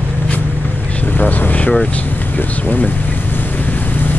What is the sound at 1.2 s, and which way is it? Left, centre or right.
Speech, left.